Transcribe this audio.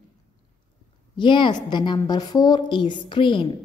Yes, the number 4 is green.